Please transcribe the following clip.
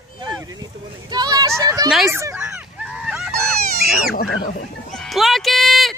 No, you didn't eat the one that you Go, Asher, go! Nice. Block it!